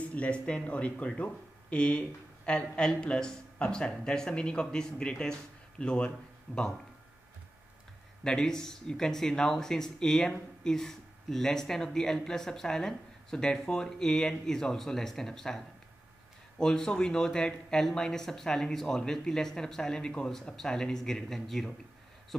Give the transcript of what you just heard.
Less than or equal to A L plus epsilon. That's the meaning of this greatest lower bound. That is, you can say now since AM is less than of the L plus epsilon, so therefore AN is also less than epsilon. Also we know that L minus epsilon is always be less than epsilon because epsilon is greater than 0. So